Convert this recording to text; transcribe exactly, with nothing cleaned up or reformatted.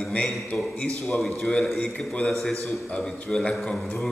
Alimento y su habichuela, y que puede hacer su habichuela con dulce.